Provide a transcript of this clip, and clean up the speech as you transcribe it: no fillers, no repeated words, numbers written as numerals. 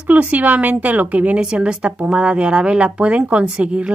Exclusivamente lo que viene siendo esta pomada de Arabela, pueden conseguirla.